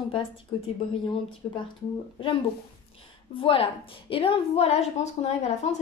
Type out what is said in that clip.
Sympa, ce petit côté brillant un petit peu partout, j'aime beaucoup. Voilà, et bien voilà, je pense qu'on arrive à la fin de